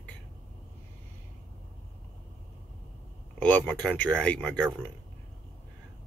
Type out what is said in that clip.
I love my country. I hate my government.